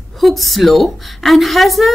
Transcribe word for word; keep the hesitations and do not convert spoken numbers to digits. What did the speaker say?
Hooke's law and has a